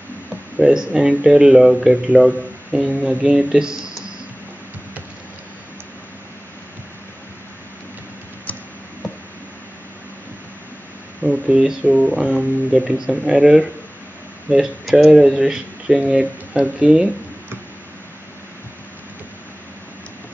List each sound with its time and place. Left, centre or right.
0.6 s speech: centre
2.2 s speech: centre
11.2 s a sound: right
11.9 s speech: centre